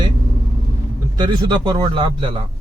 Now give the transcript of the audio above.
पण तरी सुद्धा परवडला आपल्याला.